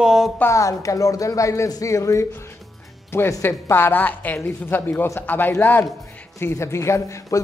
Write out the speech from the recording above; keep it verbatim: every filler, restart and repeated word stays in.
Copa, al calor del baile Cirri, pues se para él y sus amigos a bailar. Si se fijan, pues.